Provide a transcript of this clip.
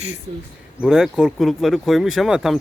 Buraya korkulukları koymuş ama tam.